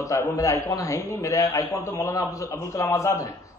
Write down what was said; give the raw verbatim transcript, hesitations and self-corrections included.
होता है। वो मेरे आइकॉन है ही नहीं, मेरे आइकॉन तो मौलाना अबुल कलाम आज़ाद हैं।